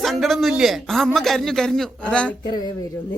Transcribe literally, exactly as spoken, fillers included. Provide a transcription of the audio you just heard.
സങ്കടമൊന്നുമില്ലേ? ആ അമ്മ കരഞ്ഞു കരഞ്ഞു. അതാ. വരും.